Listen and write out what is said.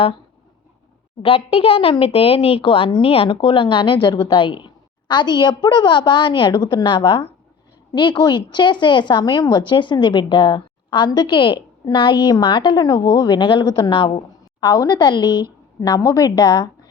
గట్టిగా నమ్మితే నీకు అన్నీ అనుకూలంగానే జరుగుతాయి. అది ఎప్పుడు బాబా అని అడుగుతున్నావా? నీకు ఇచ్చేసే సమయం వచ్చేసింది బిడ్డ. అందుకే నా ఈ మాటలు నువ్వు వినగలుగుతున్నావు. అవును తల్లి, నమ్ము బిడ్డ.